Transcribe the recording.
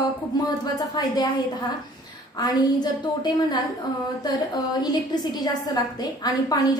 खूप महत्त्वाचा फायदे आहेत हा. आणि जर तोटे म्हणाल तर इलेक्ट्रिसिटी जास्त लागते आणि पाणी.